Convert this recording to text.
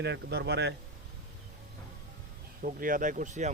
দরবারে শুকরিয়া আদায় করছি।